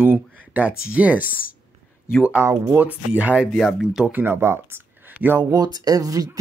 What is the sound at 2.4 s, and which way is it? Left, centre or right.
Speech, right.